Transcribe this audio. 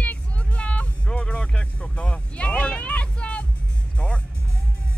Kexchoklad! God glad kexchoklad. Skål! Jajamensan! Skål!